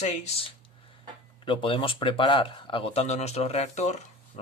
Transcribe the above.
6 lo podemos preparar agotando nuestro reactor.